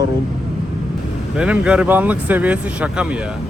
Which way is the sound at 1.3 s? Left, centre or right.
Centre.